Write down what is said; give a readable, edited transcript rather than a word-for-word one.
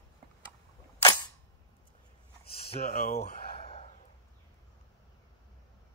So.